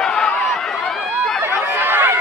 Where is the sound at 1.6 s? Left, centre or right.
Right.